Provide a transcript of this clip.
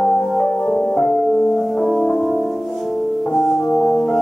(no speech)